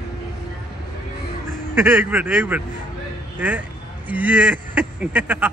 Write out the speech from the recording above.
एक मिनट, एक मिनट, ये।